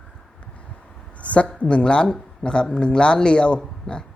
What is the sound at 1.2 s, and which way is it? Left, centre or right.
A woman's voice, left.